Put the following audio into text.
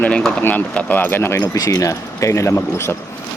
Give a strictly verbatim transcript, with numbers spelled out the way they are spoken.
Na lang yung contact number, tatawagan na kayo ng opisina, kayo na lang mag-usap.